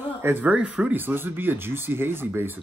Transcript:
It's very fruity, so this would be a juicy hazy, basically.